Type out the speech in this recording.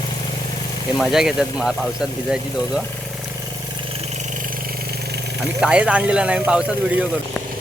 हे मजा घेतात पावसात भिजायची दोघं. आम्ही कायच आणलेलं नाही, आम्ही पावसात व्हिडिओ करतो.